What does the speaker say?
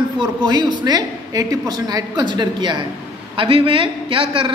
4 को ही उसने 80% height consider किया है। अभी मैं क्या कर रहा